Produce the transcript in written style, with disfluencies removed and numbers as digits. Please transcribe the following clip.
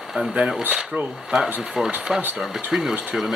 And then it will scroll backwards and forwards faster between those two elements.